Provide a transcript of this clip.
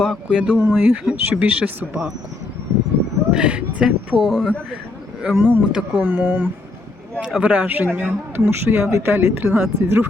Я думаю, що більше собаку. Це по моєму такому враженню, тому що я в Італії 13 років.